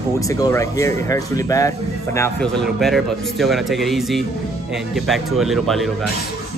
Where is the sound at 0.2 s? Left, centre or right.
Centre.